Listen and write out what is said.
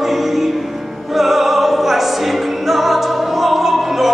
Wealth I seek not, hope nor